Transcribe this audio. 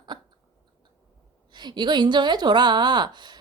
이거 인정해줘라.